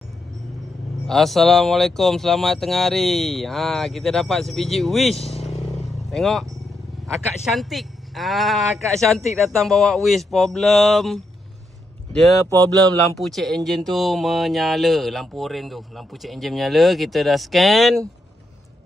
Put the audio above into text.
Assalamualaikum, selamat tengah hari. Ha, kita dapat sebiji Wish. Tengok. Akak cantik. Ha, akak cantik datang bawa Wish. Problem. Dia problem lampu check engine tu menyala. Lampu oren tu. Lampu check engine menyala. Kita dah scan.